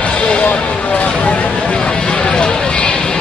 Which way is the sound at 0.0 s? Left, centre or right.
Left.